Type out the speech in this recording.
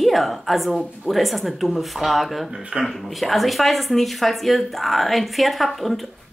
Also, oder ist das eine dumme Frage? Nee, ist keine dumme Frage. Also ich weiß es nicht, falls ihr ein Pferd habt und